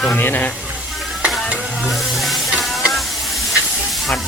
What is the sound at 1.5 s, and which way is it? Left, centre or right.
Stir, centre.